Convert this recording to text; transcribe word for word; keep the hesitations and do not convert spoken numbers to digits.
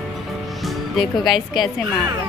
देखो गाइस कैसे मार रहा है।